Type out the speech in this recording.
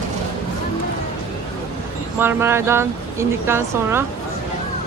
Marmaray'dan indikten sonra.